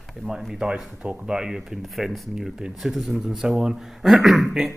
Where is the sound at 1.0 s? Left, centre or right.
Centre.